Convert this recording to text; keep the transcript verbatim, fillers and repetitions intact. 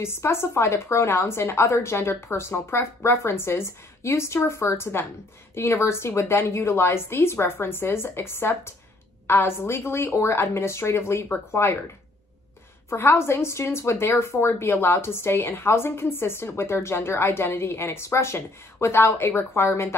Specify the pronouns and other gendered personal references used to refer to them. The university would then utilize these references except as legally or administratively required. For housing, students would therefore be allowed to stay in housing consistent with their gender identity and expression, without a requirement that